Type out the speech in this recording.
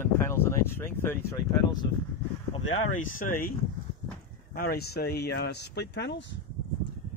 Panels in each string, 33 panels of the REC split panels.